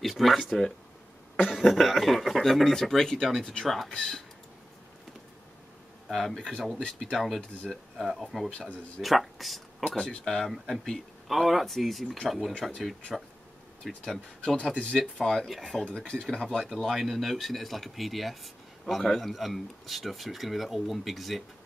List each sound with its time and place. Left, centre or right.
0.0 s speech: centre
1.5 s speech: centre
6.0 s speech: centre
14.0 s speech: centre
14.8 s speech: centre
15.4 s speech: centre
16.0 s speech: centre